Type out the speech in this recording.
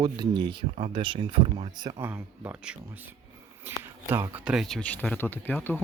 Одній. А де ж інформація? А, бачу ось. Так, 3, 4 та 5.